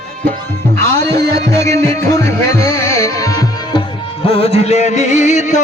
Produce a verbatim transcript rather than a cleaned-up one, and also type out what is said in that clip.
আর এতেক নিঠুর হেলে বুঝলে নি।